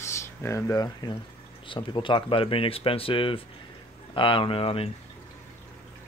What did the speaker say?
And you know, some people talk about it being expensive. I don't know. I mean,